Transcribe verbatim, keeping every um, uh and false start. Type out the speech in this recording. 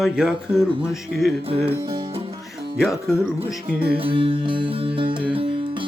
Yakılmış gibi, yakılmış gibi.